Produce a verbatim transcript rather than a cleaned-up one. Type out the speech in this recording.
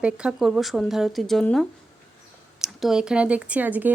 অপেক্ষা করব সন্ধ্যারতির জন্য। তো এখানে দেখছি আজকে।